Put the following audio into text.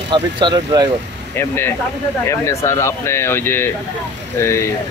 হাবিব স্যারের ড্রাইভার। এমনি এমনি স্যার আপনি ওই যে এই।